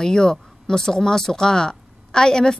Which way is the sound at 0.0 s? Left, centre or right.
Centre.